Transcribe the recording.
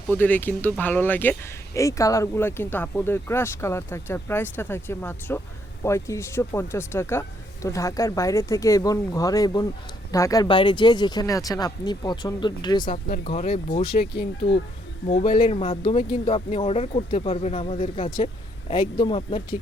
আপুদেরই কিন্তু ভালো লাগে। এই কালারগুলো কিন্তু আপুদের ক্রাশ কালার থাকছে। আর প্রাইসটা থাকছে মাত্র 3550 টাকা। তো ঢাকার বাইরে থেকে এবং ঘরে এবং ঢাকার বাইরে যে যেখানে আছেন, আপনি পছন্দের ড্রেস আপনার ঘরে বসে কিন্তু মোবাইলের মাধ্যমে কিন্তু আপনি অর্ডার করতে পারবেন আমাদের কাছে। একদম আপনার ঠিক।